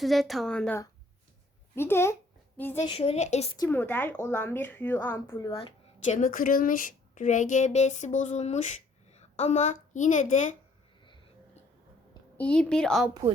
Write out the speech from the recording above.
De tavanda. Bir de bizde şöyle eski model olan bir Hue ampul var. Camı kırılmış, RGB'si bozulmuş ama yine de iyi bir ampul.